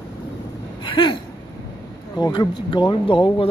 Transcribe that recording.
Kalkıp kalkıp da.